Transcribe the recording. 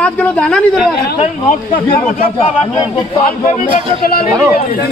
5 kilo दाना नहीं दिलवा सकते।